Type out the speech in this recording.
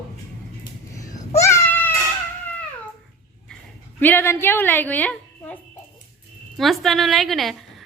મીરા, તને કેવું લાગ્યું? હે, મસ્તનું લાગ્યું ને?